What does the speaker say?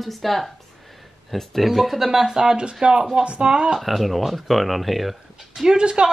With steps. It's Look at the mess I just got. What's that? I don't know what's going on here. You just got